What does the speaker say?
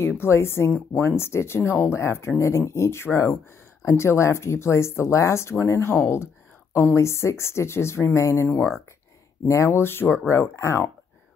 Placing one stitch and hold after knitting each row until after you place the last one in hold, only 6 stitches remain in work. Now we'll short row out.